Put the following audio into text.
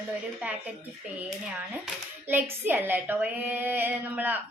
ഒരു പാക്കറ്റ് പേനയാണ്, ലെക്സി അല്ല കേട്ടോ, നമ്മളെ.